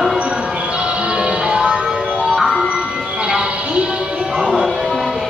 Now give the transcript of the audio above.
4両で止まります。危ないですから黄色い点字ブロックまで。